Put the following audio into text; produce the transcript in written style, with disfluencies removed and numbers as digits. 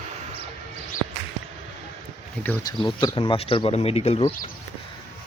এটা হচ্ছে আপনার উত্তরখান মাস্টারপাড়া মেডিকেল রোড।